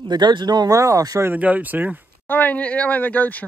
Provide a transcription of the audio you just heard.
The goats are doing well. I'll show you the goats here. I mean, the goats are